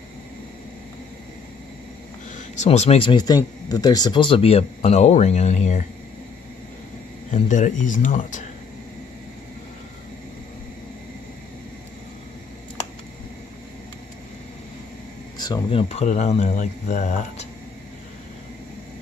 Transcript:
This almost makes me think that there's supposed to be an O-ring on here, and there is not. So I'm going to put it on there like that.